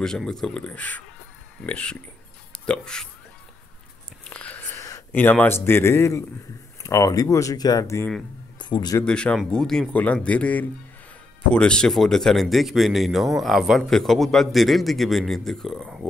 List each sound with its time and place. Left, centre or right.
0.0 s speech: centre
4.2 s a sound: centre
6.8 s speech: centre
9.0 s speech: centre